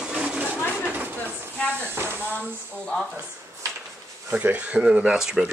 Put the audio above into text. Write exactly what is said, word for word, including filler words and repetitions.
That might have been the cabinet from Mom's old office. Okay, and then the master bedroom.